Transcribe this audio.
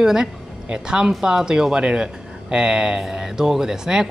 いうね、タンパーと呼ばれる、道具ですね。